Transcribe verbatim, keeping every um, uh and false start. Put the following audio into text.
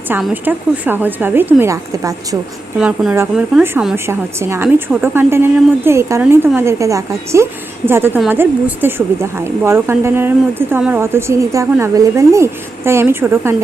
চামচটা খুব সহজভাবেই তুমি রাখতে পারছো, তোমার কোনো রকমের কোনো সমস্যা হচ্ছে না। আমি ছোটো কন্টেনারের মধ্যে এই কারণেই তোমাদেরকে দেখাচ্ছি যাতে তোমাদের বুঝতে সুবিধা হয়। বড় কন্টেনারের মধ্যে তো আমার অত চিনি তো এখন অ্যাভেলেবেল নেই, তাই আমি ছোটো কন্টেনার।